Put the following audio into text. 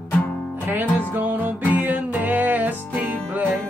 And it's gonna be a nasty black.